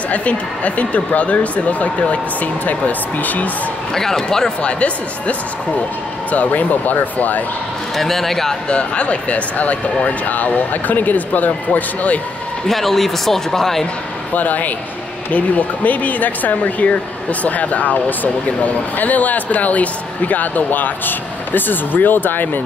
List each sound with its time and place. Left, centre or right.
0.1 s speech: left
3.9 s speech: centre
4.6 s speech: left
6.3 s speech: left
7.9 s speech: centre
8.6 s speech: left
12.6 s speech: centre
14.3 s speech: left